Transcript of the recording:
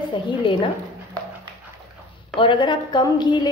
सही लेना। और अगर आप कम घी